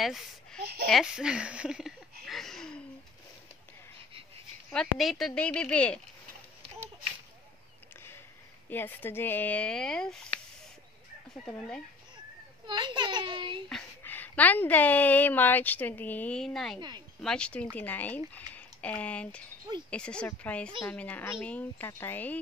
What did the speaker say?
Yes. Yes. What day today, baby? Yes, today is... Asa to day? Monday. Monday, March 29. March 29. And it's a surprise namin ng aming tatay.